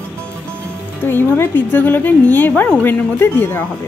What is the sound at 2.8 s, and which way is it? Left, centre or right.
Speech, left.